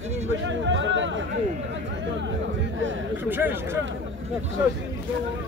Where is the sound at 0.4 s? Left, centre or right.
Right.